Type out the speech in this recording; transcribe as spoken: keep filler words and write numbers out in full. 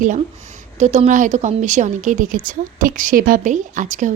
তো তোমরা হয়তো কম বেশি অনেকেই দেখেছো, ঠিক সেভাবেই আজকে।